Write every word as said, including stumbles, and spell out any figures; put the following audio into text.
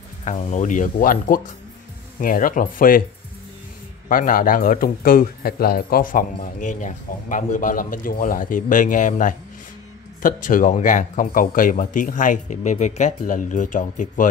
Hàng nội địa của Anh Quốc, nghe rất là phê. Bác nào đang ở chung cư hoặc là có phòng mà nghe nhạc khoảng ba mươi ba mươi lăm mét vuông ở lại thì bê nghe em này. Thích sự gọn gàng, không cầu kỳ mà tiếng hay thì bê vê kép là lựa chọn tuyệt vời.